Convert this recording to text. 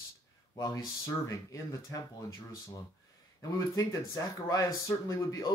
While he's serving in the temple in Jerusalem. And we would think that Zechariah certainly would be